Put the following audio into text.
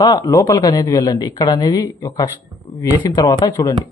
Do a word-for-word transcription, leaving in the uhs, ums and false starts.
లోపలికి అనేది వెళ్ళండి. ఇక్కడ అనేది ఒక వేసిన తర్వాత చూడండి.